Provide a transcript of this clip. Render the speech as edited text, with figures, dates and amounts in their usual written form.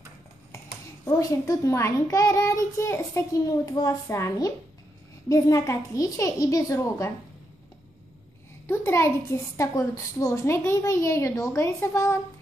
В общем, тут маленькая Рарити с такими вот волосами, без знака отличия и без рога. Тут Рарити с такой вот сложной гривой, я ее долго рисовала.